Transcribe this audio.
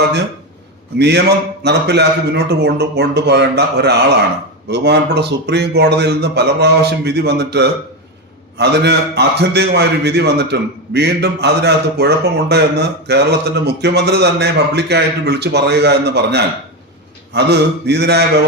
പറഞ്ഞ് നിയമം നടപ്പിലാക്കി മുന്നോട്ട് കൊണ്ടുപോകേണ്ട ഒരാളാണ്. ബഹുമാനപ്പെട്ട സുപ്രീം കോടതിയിൽ നിന്ന് പല പ്രാവശ്യം വിധി വന്നിട്ട് അതിന് ആത്യന്തികമായൊരു വിധി വന്നിട്ടും വീണ്ടും അതിനകത്ത് കുഴപ്പമുണ്ട് എന്ന് കേരളത്തിന്റെ മുഖ്യമന്ത്രി തന്നെ പബ്ലിക്കായിട്ട് വിളിച്ചു പറയുക എന്ന് പറഞ്ഞാൽ അത് നീതിന്യായ.